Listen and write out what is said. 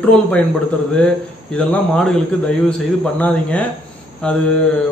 Petrol பயன்படுத்துறது, இதெல்லாம் மாடுகளுக்கு தயவு செய்து பண்ணாதீங்க. அது.